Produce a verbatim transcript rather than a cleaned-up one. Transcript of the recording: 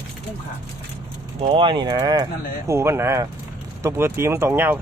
มุมขาด บ่อันนี้นะ นั่นแหละ คู่มันนะตัวปกติมันต้องยาว